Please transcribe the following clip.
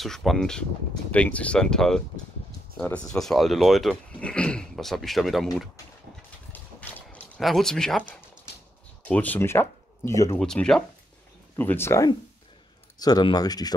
So spannend, denkt sich sein Teil. Ja, das ist was für alte Leute. Was hab ich damit am Hut? Na, holst du mich ab? Holst du mich ab? Ja, du holst mich ab. Du willst rein. So, dann mache ich dich doch.